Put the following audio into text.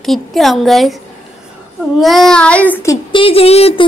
സ്കിറ്റാവും guys. അങ്ങനെ ആരും skit ചെയ്യത്ത്.